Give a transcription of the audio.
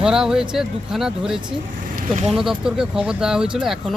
ধরা হয়েছে, দুখানা ধরেছি। তো বন দপ্তরকে খবর দেওয়া হয়েছিল, এখনও।